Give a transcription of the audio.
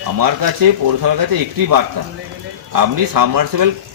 আমার কাছে পৌরসভার কাছে একটি বার্তা, আপনি সাবমার্সিবল।